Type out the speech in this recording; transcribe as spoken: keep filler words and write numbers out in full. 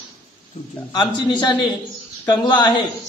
आमची निशाणी कंगवा आहे.